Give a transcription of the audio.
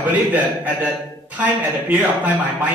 Believe that at that time, at the period of time, my mind